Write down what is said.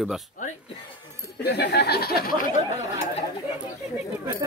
बस।